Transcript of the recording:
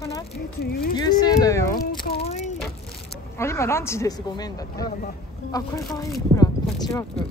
くない？ USA だよ。かわいい。あ、今ランチです。ごめんだって。あ、これかわいい。ほら、パッチワーク。